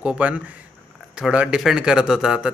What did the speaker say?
पण थोडं डिफेंड करत होता. तर.